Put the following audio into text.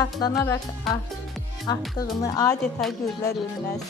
Katlanarak arttığını adeta gözler önüne.